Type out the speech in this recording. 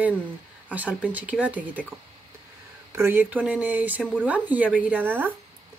Azalpen txiki bat egiteko. Proiektu honen izenburua Mila Begirada da.